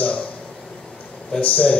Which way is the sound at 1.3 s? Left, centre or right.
Left.